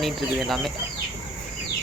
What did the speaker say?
பண்ணிட்டு இருக்குது எல்லாமே.